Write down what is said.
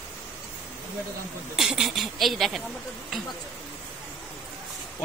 এই যে দেখেন।